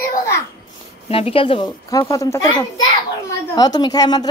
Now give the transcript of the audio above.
না বিকাল যাবো। খাও খাও তুমি তাড়াতাড়ি খাও। হ্যাঁ তুমি খাই মাত্র।